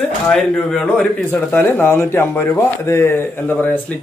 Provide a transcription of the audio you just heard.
1000 രൂപയുള്ളൂ. ഒരു പീസ് എടുത്താൽ 450 രൂപ. ഇത് എന്താ പറയാ, സ്ലിറ്റ്.